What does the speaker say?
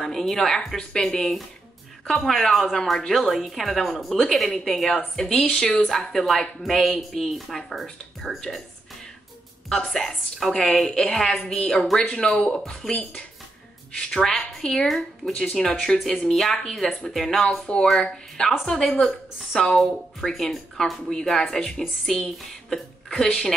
And you know, after spending a couple $100s on Margiela, you kind of don't want to look at anything else. And these shoes, I feel like, may be my first purchase. Obsessed, okay? It has the original pleat strap here, which is, you know, true to Issey Miyake. That's what they're known for. Also, they look so freaking comfortable, you guys. As you can see, the cushion.